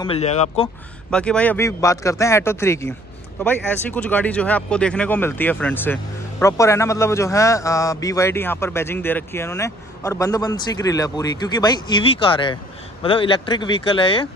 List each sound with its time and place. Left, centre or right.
0.0 s a man's voice: centre
1.1 s a man's voice: centre